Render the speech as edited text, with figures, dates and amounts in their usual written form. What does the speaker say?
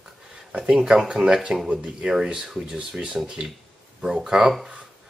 I think I'm connecting with the Aries who just recently broke up.